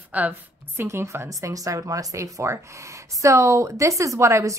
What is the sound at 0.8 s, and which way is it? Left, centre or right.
Speech, right.